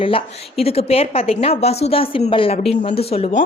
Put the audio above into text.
இதுக்கு பேர் பார்த்திங்கன்னா வசுதா சிம்பல் அப்படின்னு வந்து சொல்லுவோம்.